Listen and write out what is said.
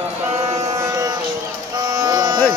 Hey.